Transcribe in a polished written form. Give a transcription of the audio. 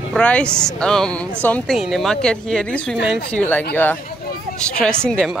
Price something in the market here, these women feel like you are stressing them.